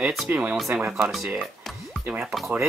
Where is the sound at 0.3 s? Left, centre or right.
Right.